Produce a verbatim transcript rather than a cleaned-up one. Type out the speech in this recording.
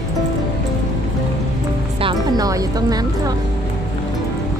สามพนออยู่ตรงนั้นค่ะ